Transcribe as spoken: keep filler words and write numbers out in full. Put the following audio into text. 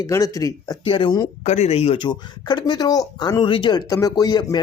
ગણતરી અત્યારે હું કરી રહ્યો છું. ખેડૂત મિત્રો, આનું રિઝલ્ટ તમે કોઈએ.